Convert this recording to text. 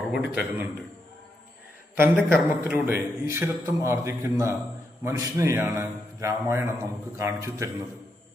മറുപടി തരുന്നുണ്ട്. തന്റെ കർമ്മത്തിലൂടെ ഈശ്വരത്വം ആർജിക്കുന്ന മനുഷ്യനെയാണ് രാമായണം നമുക്ക് കാണിച്ചു തരുന്നത്.